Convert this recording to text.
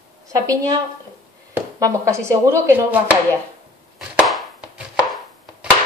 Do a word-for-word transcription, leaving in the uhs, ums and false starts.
Esa piña, vamos, casi seguro que no va a fallar.